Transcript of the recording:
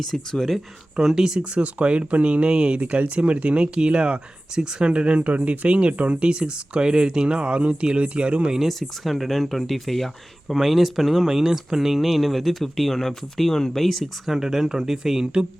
6 வரும். 26 ஸ்கொயர்டு பண்ணிங்கன்னா, இது எல்சிஎம் எடுத்திங்கன்னா கீழே 625, இங்கே 26 ஸ்கொயர்டு எடுத்திங்கன்னா 676 மைனஸ் 625ஆ. இப்போ மைனஸ் பண்ணுங்கள். மைனஸ் பண்ணிங்கன்னா என்ன வருது? 51. 51 by 625 into.